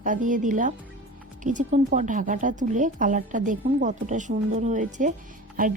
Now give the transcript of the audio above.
দিয়ে দিলাম। কিছুক্ষণ পর ঢাকাটা তুলে কালারটা দেখুন কতটা সুন্দর হয়েছে। আর